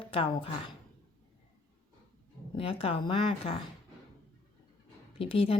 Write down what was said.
เก่าค่ะ เนื้อเก่ามากค่ะ พี่ๆท่าน